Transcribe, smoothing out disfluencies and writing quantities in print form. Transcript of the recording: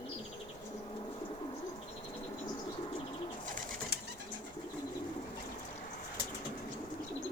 (no speech)